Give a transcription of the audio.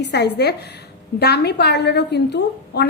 সাইজের। দামি পার্লেরও কিন্তু অনেক।